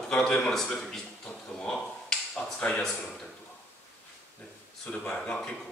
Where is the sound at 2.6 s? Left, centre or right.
Centre.